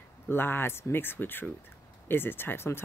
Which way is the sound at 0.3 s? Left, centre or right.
Left.